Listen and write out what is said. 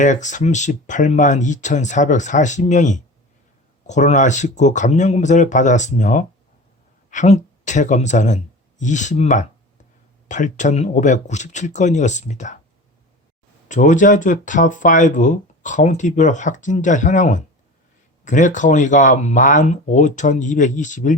138만 2,440명이 코로나19 감염검사를 받았으며 항체검사는 20만 8,597건이었습니다. 조지아주 top 5 카운티별 확진자 현황은 귀넷 카운티가 15,221.